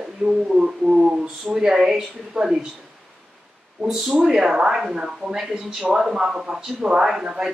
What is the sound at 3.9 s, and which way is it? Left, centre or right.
Speech, centre.